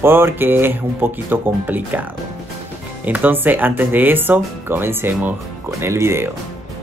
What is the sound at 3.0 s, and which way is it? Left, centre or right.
Speech, right.